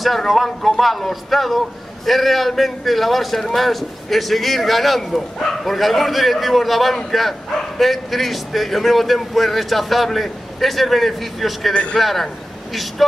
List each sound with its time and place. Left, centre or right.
0.0 s a man's voice: centre
11.7 s a man's voice: left
12.0 s a man's voice: centre